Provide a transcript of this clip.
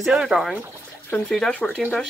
The other drawing from 3-14-